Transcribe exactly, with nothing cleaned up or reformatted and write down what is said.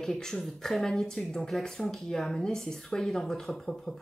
Quelque chose de très magnétique. Donc l'action qui a amené, c'est soyez dans votre propre